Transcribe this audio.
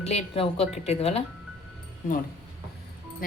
ಇಡ್ಲಿ ಹಿಟ್ಟನ್ನ ಉಕ್ಕೋಕ್ಕಿಟ್ಟಿದ್ವಲ್ಲ ನೋಡಿ.